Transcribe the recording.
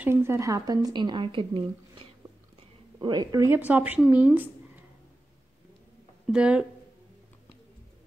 Things that happens in our kidney. Reabsorption means the